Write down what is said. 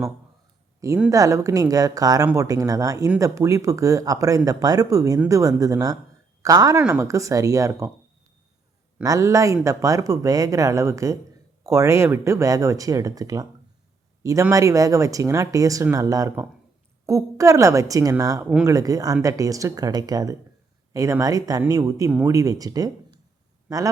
இந்த அளவுக்கு நீங்கள் காரம் போட்டிங்கன்னா தான் இந்த புளிப்புக்கு அப்புறம் இந்த பருப்பு வெந்து வந்ததுன்னா காரம் நமக்கு சரியாக இருக்கும். நல்லா இந்த பருப்பு வேகிற அளவுக்கு குழைய விட்டு வேக வச்சு எடுத்துக்கலாம். இதை மாதிரி வேக வச்சிங்கன்னா டேஸ்ட்டு நல்லாயிருக்கும். குக்கரில் வச்சிங்கன்னா உங்களுக்கு அந்த டேஸ்ட்டு கிடைக்காது. இதை மாதிரி தண்ணி ஊற்றி மூடி வச்சுட்டு நல்லா.